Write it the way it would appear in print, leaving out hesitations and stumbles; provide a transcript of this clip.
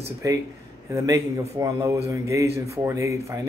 Participate in the making of foreign laws or engage in foreign aid.